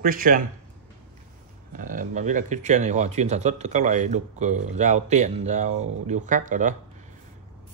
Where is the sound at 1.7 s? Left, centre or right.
Right.